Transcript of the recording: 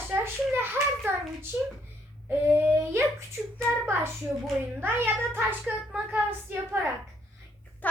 Şimdi her tane için ya küçükler başlıyor bu oyunda ya da taş kağıt makas yaparak.